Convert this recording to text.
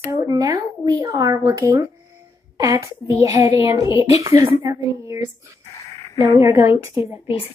So now we are looking at the head, and it doesn't have any ears. Now we are going to do that basic.